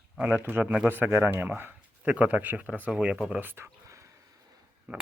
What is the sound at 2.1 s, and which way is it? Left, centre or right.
Speech, right.